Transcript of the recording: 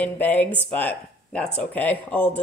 In bags, but that's okay. I'll